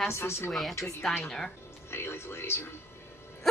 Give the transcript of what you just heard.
Passageway at this diner. How do you like the ladies' room?